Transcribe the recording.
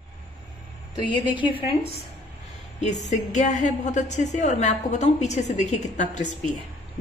तो ये देखिए फ्रेंड्स, ये सिक गया है बहुत अच्छे से। और मैं आपको बताऊं, पीछे से देखिए कितना क्रिस्पी है।